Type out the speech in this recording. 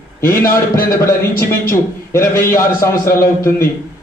ఈనాడు ప్రేమ బిడ్డ ఇంచుమించు 26 సంవత్సరాలు అవుతుంది.